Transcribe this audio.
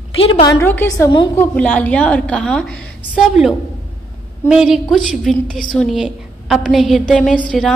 फिर बानरों के समूह को बुला लिया और कहा, सब लोग मेरी कुछ विनती सुनिए। अपने हृदय में श्री राम।